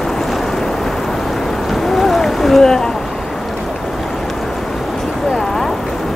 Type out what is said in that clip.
うわ。